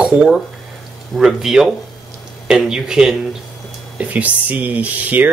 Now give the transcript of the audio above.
Core Reveal, and you can, if you see here,